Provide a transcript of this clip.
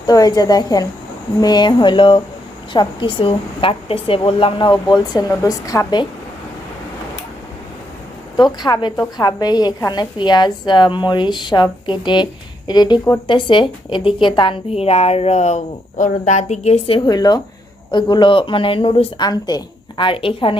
তো এই যে দেখেন মেয়ে হলো সব কিছু কাটতেছে, বললাম না ও বলছে নুডলস খাবে, তো খাবে তো খাবেই। এখানে পেঁয়াজ মরিচ সব কেটে রেডি করতেছে। এদিকে তানভীর আর ওর দাদি গেছে হইলো ওইগুলো মানে নুডলস আনতে। আর এখানে।